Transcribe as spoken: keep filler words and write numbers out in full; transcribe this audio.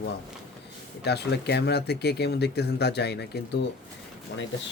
Wow, এটা আসলে ক্যামেরাতে কে কেমন দেখতেছেন তা জানি না, কিন্তু মানে এটা।